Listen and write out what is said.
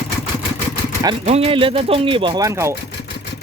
อันทงใหญ่เหลือแต่ทงนี่บ่หว่านเขา